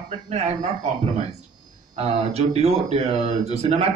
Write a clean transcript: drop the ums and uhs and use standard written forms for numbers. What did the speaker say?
में I have not compromised. जो cinema.